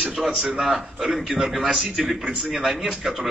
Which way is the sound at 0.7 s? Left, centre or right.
Centre.